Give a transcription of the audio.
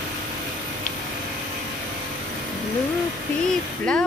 Blue pea flower.